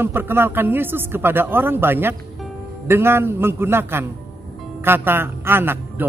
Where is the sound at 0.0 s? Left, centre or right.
Centre.